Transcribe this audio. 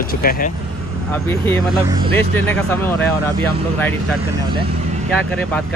चुका है अभी, मतलब रेस्ट लेने का समय हो रहा है और अभी हम लोग राइड स्टार्ट करने वाले हैं। क्या करें, बात।